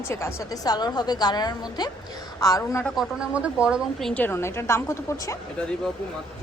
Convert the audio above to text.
নিচে কাজ, সাথে সালোয়ার হবে গারারার মধ্যে, আর ওনাটা কটনের মধ্যে বড় এবং প্রিন্টের ওনা। এটার দাম কত পড়ছে? এটা দিব আপু মাত্র।